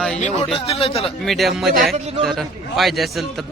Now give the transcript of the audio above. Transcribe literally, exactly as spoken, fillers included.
एवढे मीडियम मध्ये आहे, तर पाहिजे असेल तर.